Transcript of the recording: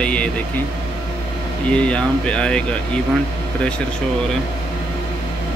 ये देखें, ये यहाँ पे आएगा, event pressure show हो रहा है।